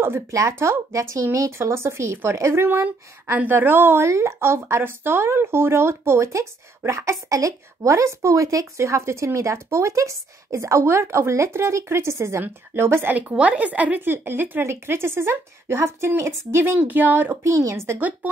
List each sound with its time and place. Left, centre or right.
0.0 s a woman's voice: right